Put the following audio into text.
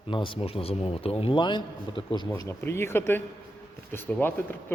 Нас можна замовити онлайн, або також можна приїхати, протестувати трактор.